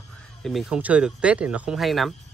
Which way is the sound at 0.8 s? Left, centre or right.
Centre.